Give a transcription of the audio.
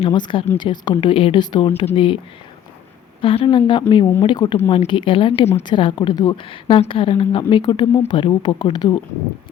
నమస్కారం చేసుకుంటూ ఏడుస్తూ ఉంటుంది. కారణంగా మీ ఉమ్మడి కుటుంబానికి ఎలాంటి మచ్చ రాకూడదు. నా కారణంగా మీ కుటుంబం పరువు పోకూడదు.